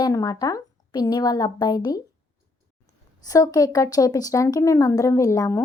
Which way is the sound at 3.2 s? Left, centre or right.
Centre.